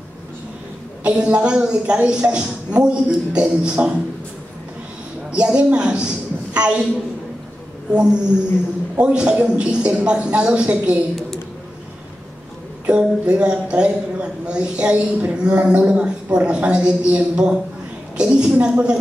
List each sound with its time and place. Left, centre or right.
1.0 s a woman's voice: centre
5.3 s a woman's voice: centre
7.9 s a woman's voice: centre
12.8 s a woman's voice: centre